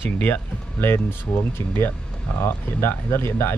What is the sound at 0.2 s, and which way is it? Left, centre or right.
Speech, left.